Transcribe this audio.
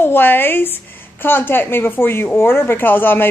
Always contact me before you order because I may